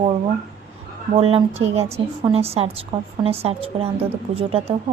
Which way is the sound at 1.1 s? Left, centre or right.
Right.